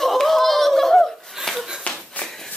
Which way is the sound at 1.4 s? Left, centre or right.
Centre.